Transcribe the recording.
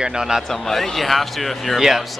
Or no, not so much? I think you have to if you're above.